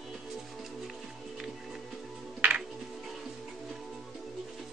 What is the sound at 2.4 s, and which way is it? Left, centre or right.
Music, right.